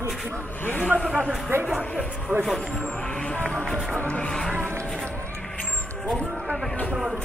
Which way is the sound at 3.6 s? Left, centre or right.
Centre.